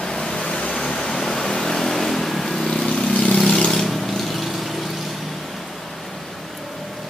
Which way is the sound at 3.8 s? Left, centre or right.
Centre.